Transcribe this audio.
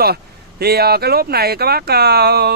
Rồi thì cái lốp này các bác.